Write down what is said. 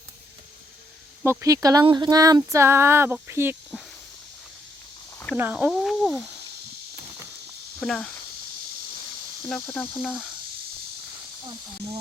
บักพริกกำลังงามจ้าบักพริก พุ่นน่ะโอ้ พุ่นน่ะ พุ่นน่ะพุ่นน่ะพุ่นน่ะ